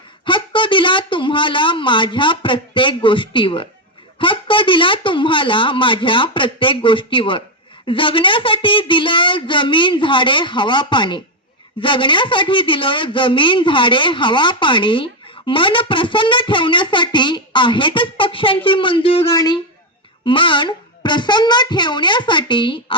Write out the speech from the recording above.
हक्क दिला तुम्हाला माझ्या प्रत्येक गोष्टीवर, हक्क दिला तुम्हाला माझ्या प्रत्येक गोष्टीवर. जगण्यासाठी दिलं जमीन, झाडे, हवा, पाणी. जगण्यासाठी दिलं जमीन, झाडे, हवा, पाणी. मन प्रसन्न ठेवण्यासाठी आहेतच पक्ष्यांची मंजूळ गाणी. मन प्रसन्न ठेवण्यासाठी.